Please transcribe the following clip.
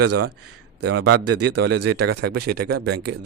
যাওয়া, তো আমরা বাদ দিয়ে দিই, তাহলে যে টাকা থাকবে সেই টাকা ব্যাংকে।